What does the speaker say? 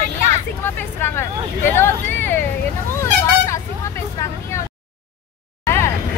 அசிங்கமா பேசுறாங்க, ஏதோ வந்து என்னமோ ஒரு வார்த்தை அசிங்கமா பேசுறாங்க. நீ.